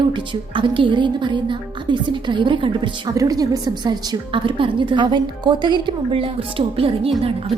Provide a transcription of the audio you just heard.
ഓട്ടിച്ചു. അവൻ കയറി എന്ന് പറയുന്ന ആ ബസ്സിന്റെ ഡ്രൈവറെ കണ്ടുപിടിച്ചു. അവരോട് ഞങ്ങൾ സംസാരിച്ചു. അവർ പറഞ്ഞത് അവൻ കോത്തഗിരിക്ക് മുമ്പുള്ള ഒരു സ്റ്റോപ്പിൽ ഇറങ്ങി എന്നാണ്. അവൻ